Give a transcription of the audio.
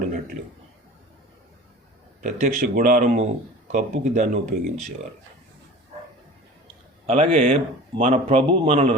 ప్రత్యక్ష గుడారము కప్పుకి దాన్ని ఉపయోగించేవారు. అలాగే మన ప్రభు మనల్ని